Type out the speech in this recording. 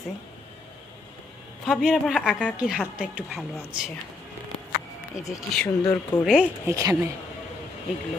ফাবিয়ার আবার আঁকা আঁকির হাতটা একটু ভালো আছে। এই যে কি সুন্দর করে এখানে এগুলো।